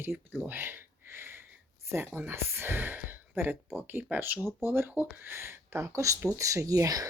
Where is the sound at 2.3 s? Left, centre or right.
Right.